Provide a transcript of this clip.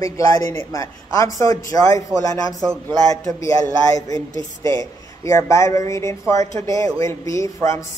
Be glad in it, man. I'm so joyful and I'm so glad to be alive in this day. Your Bible reading for today will be from